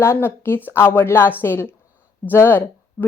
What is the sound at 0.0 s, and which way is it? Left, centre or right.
A woman's voice, left.